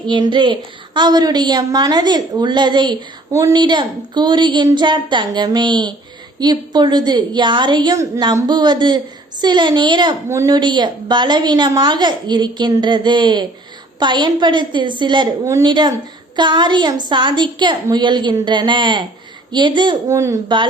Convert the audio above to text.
என்று அவருடைய மனதில் உள்ளதை உன்னிடம் கூறுகின்றார் தங்கமே. இப்பொழுது யாரையும் நம்புவது சில நேரம் உன்னுடைய பலவீனமாக இருக்கின்றது. பயன்படுத்தி சிலர் உன்னிடம் காரியம் சாதிக்க முயல்கின்றன. எது உன்